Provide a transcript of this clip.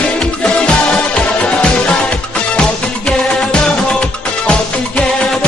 Things in a better life. All together, hope, all together.